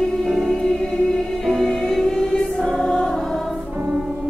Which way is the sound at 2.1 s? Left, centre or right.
Centre.